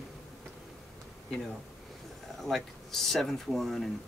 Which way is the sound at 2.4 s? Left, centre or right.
Centre.